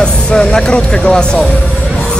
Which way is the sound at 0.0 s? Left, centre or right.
Centre.